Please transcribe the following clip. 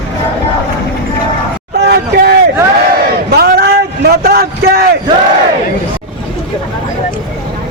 Bharat Mata K.